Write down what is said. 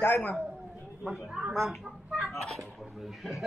Dai mà.